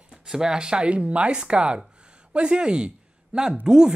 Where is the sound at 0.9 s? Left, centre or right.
Right.